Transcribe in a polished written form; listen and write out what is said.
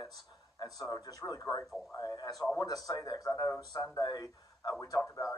And so just really grateful. And so I wanted to say that because I know Sunday we talked about.